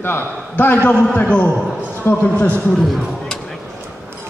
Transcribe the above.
Tak. Daj dowód tego skokiem przez kury.